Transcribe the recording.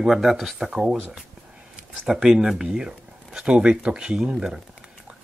Guardato sta cosa, sta penna biro, sto ovetto Kinder.